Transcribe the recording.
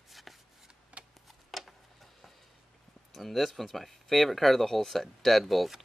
And this one's my favorite card of the whole set, Deadbolt.